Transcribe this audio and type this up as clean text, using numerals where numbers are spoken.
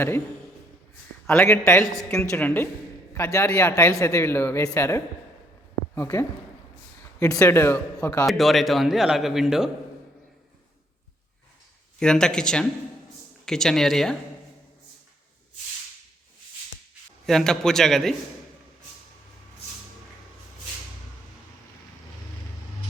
సరే, అలాగే టైల్స్ కింద చూడండి, కజారియా టైల్స్ అయితే వీళ్ళు వేశారు. ఓకే, ఇటు సైడ్ ఒక డోర్ అయితే ఉంది, అలాగే విండో. ఇదంతా కిచెన్ ఏరియా. ఇదంతా పూజా గది.